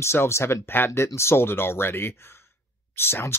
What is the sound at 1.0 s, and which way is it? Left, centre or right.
Speech, left.